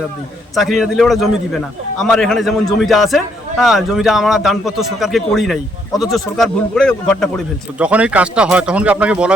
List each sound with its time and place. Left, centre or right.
0.5 s a man's voice: centre